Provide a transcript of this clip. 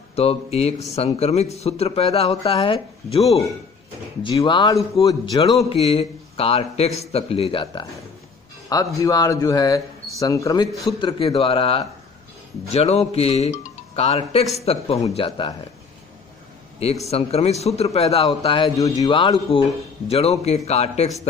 तो एक संक्रमित सूत्र पैदा होता है जो जीवाणु को जड़ों के कार्टेक्स तक ले जाता है। अब जीवाणु जो है संक्रमित सूत्र के द्वारा जड़ों के कार्टेक्स तक पहुंच जाता है। एक संक्रमित सूत्र पैदा होता है जो जीवाणु को जड़ों के कार्टेक्स।